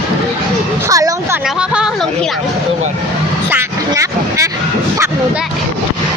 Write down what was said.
ขอลงก่อนนะพ่อพ่อลงทีหลัง เออวัน สะนับอ่ะผักหนูด้วย